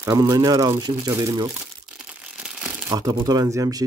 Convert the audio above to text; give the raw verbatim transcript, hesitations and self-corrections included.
Ben bunları ne ara almışım hiç haberim yok. Ahtapota benzeyen bir şey.